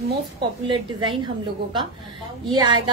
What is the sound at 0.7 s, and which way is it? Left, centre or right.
Speech, centre.